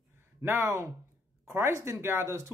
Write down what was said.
Now, Christ didn't gather us to